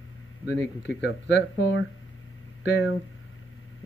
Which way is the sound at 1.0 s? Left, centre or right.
Left.